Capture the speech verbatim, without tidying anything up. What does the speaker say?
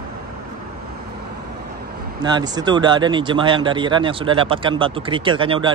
Nah, di situ udah ada nih jemaah yang dari Iran yang sudah dapatkan batu kerikil, kayaknya udah.